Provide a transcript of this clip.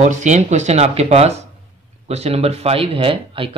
और same question आपके पास question number 5 है।